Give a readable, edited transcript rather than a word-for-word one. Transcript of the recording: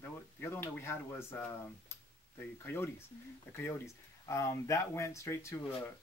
The other one that we had was the Coyotes. The Coyotes. That went straight to a.